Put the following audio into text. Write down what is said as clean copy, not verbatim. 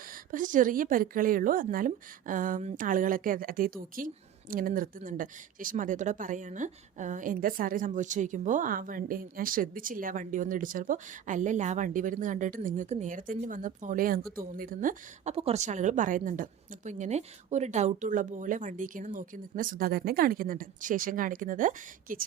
പക്ഷെ ചെറിയ പരുക്കുകളേ ഉള്ളൂ. എന്നാലും ആളുകളൊക്കെ അതേ തൂക്കി ഇങ്ങനെ നിർത്തുന്നുണ്ട്. ശേഷം അദ്ദേഹത്തോടെ പറയാണ്, എന്താ സാറേ സംഭവിച്ചു ചോദിക്കുമ്പോൾ ആ വണ്ടി ഞാൻ ശ്രദ്ധിച്ചില്ല, വണ്ടി വന്ന് ഇടിച്ചപ്പോൾ അല്ലല്ല ആ വണ്ടി വരുന്നത് കണ്ടിട്ട് നിങ്ങൾക്ക് നേരെ തന്നെ വന്ന പോലെ ഞങ്ങൾക്ക് തോന്നിയിരുന്ന് അപ്പോൾ കുറച്ച് ആളുകൾ പറയുന്നുണ്ട്. അപ്പോൾ ഇങ്ങനെ ഒരു ഡൗട്ടുള്ള പോലെ വണ്ടിക്ക് നോക്കി നിൽക്കുന്ന സുധാകരനെ കാണിക്കുന്നുണ്ട്. ശേഷം കാണിക്കുന്നത് കിച്ചൺ.